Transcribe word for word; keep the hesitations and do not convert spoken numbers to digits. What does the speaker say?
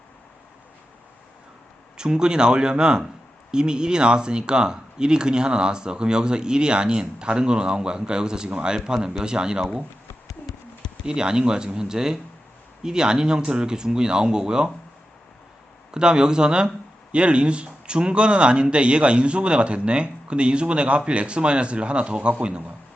중근이 나오려면 이미 일이 나왔으니까 일이 근이 하나 나왔어. 그럼 여기서 일이 아닌 다른 거로 나온 거야. 그러니까 여기서 지금 알파는 몇이 아니라고? 일이 아닌 거야, 지금 현재. 일이 아닌 형태로 이렇게 중근이 나온 거고요. 그 다음 여기서는 얘를 인수, 중근은 아닌데 얘가 인수분해가 됐네. 근데 인수분해가 하필 엑스 마이너스를 하나 더 갖고 있는 거야.